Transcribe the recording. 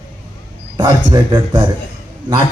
Torch light எடுத்தார்.